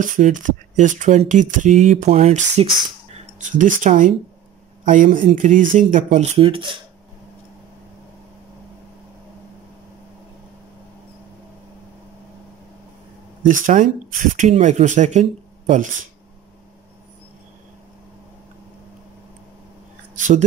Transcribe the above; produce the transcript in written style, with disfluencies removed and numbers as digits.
Pulse width is 23.6. So this time I am increasing the pulse width. This time 15 microsecond pulse. So